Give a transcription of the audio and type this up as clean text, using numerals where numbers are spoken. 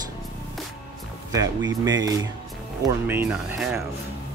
that we may or may not have.